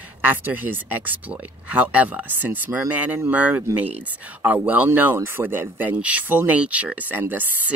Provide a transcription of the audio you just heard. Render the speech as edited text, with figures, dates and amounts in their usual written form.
After his exploit. However, since mermen and mermaids are well known for their vengeful natures and the